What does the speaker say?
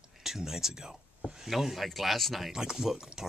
2 nights ago. No, like last night. Like, look,